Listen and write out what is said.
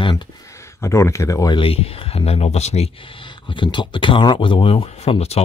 And I don't want to get it oily, and then obviously I can top the car up with oil from the top.